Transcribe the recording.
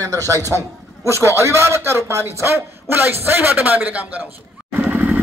शाही छौँ, उसको अभिभावकका रूपमा हामी छौँ, उसलाई सही बाटोमा हामीले काम गराउँछौँ।